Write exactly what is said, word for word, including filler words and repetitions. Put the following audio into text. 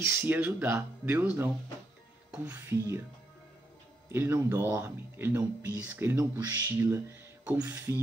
Se ajudar. Deus não. Confia. Ele não dorme, ele não pisca, ele não cochila. Confia.